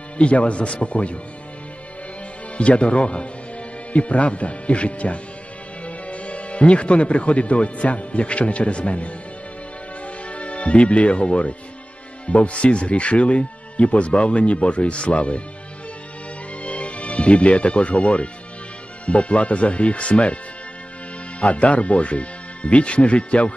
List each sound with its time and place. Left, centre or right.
0.2 s speech: left
2.5 s speech: left
10.0 s music: left
12.3 s speech: left
16.6 s speech: left
21.4 s speech: left